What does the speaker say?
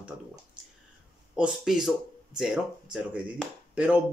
Ho speso 0 crediti, però.